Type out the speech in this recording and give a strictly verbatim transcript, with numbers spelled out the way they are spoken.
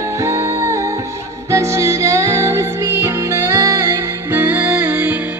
That should always be mine, mine.